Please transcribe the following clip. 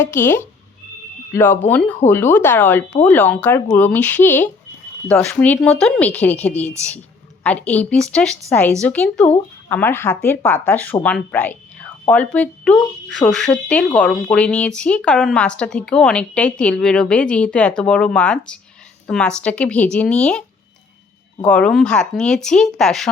লবণ, হলুদ আর অল্প লঙ্কার গুঁড়ো মিশিয়ে 10 মিনিট মতন মেখে রেখে দিয়েছি। আর এই পিসটার সাইজও কিন্তু আমার হাতের পাতার সমান প্রায়। অল্প একটু সর্ষের তেল গরম করে নিয়েছি, কারণ মাছটা থেকেও অনেকটাই তেল বেরোবে যেহেতু এত বড় মাছ। তো মাছটাকে ভেজে নিয়ে গরম ভাত নিয়েছি, তার সঙ্গে।